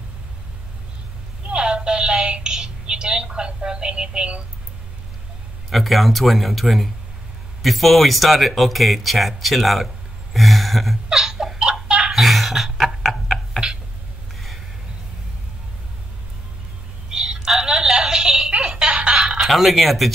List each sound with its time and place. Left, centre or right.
1.5 s synthetic singing: centre
5.7 s speech: centre
10.3 s a sound: centre
11.1 s laughter: centre
12.1 s a sound: centre
17.1 s telephone: centre
19.4 s speech: centre